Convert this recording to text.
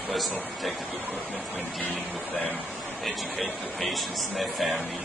Personal protective equipment when dealing with them, educate the patients and their families.